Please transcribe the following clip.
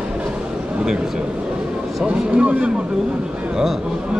Bu da güzel. Ha.